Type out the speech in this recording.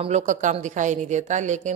हम लोग का काम दिखाई नहीं देता, लेकिन।